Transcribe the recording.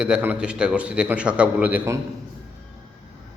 দেখানোর চেষ্টা করছি। দেখুন সকাপগুলো দেখুন।